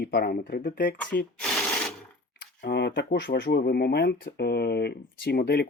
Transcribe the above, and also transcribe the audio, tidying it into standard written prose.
Параметри детекції. Також важливий момент в цій моделі.